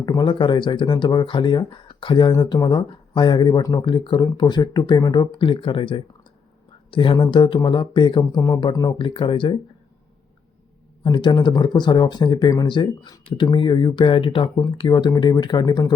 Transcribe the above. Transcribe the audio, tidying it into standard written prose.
तुम्हाला करायचं आहे. त्यानंतर बघा, खाली या. खाली आल्यानंतर तुम्हाला I agree बटनावर क्लिक करून प्रोसीड टू पेमेंटवर क्लिक करायचं आहे. तर ह्यानंतर तुम्हाला पे कन्फर्म बटनावर क्लिक करायचं आहे आणि त्यानंतर भरपूर सारे ऑप्शन आहे पेमेंटचे. तर तुम्ही UPI ID टाकून किंवा तुम्ही डेबिट कार्डने पण करू.